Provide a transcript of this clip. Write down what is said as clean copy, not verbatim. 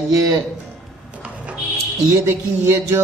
ये देखिए, ये जो